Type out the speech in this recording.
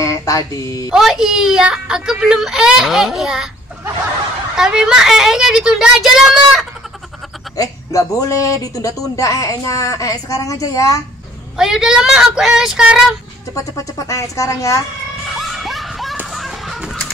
Tadi. Oh iya, aku belum ya. Tapi Mak, ee-nya ditunda aja lah, Mak. Nggak boleh ditunda-tunda ee-nya. Sekarang aja ya. Oh yaudahlah, Mak, aku sekarang. Cepat, cepat, cepat, sekarang ya.